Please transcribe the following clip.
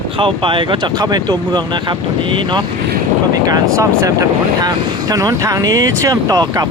เข้าไปก็จะเข้าไปตัวเมืองนะครับตัวนี้เนาะ ก็มีการซ่อมแซมถนนทางนี้เชื่อมต่อกับ